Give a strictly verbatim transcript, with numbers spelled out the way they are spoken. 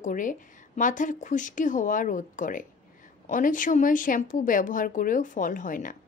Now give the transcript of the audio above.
করে মাথার খুশকি হওয়া রোধ করে। অনেক সময় শ্যাম্পু ব্যবহার করেও ফল হয় না।